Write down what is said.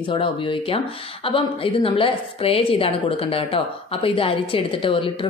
Soda ഉപയോഗിക്കാം. അപ്പം ഇത് നമ്മൾ സ്പ്രേ ചെയ്താണ് കൊടുക്കേണ്ടത് കേട്ടോ. അപ്പോൾ ഇത് അരിച്ചെടുത്തിട്ട് 1 ലിറ്റർ